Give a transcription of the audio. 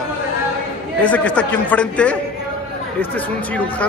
Ese que está aquí enfrente, este es un cirujano.